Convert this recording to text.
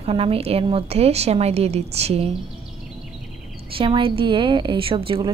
এখন আমি এর মধ্যে সেমাই দিয়ে দিচ্ছি। সেমাই দিয়ে এই সবজিগুলো।